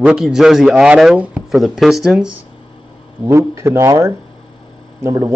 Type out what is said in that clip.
Rookie jersey auto for the Pistons, Luke Kennard, number to